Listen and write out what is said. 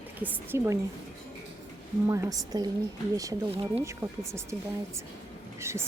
Такі стібані, мега стильні. Є ще довга ручка, тут застібається.